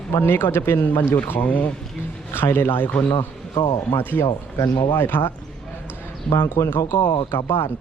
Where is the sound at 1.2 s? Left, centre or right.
Left.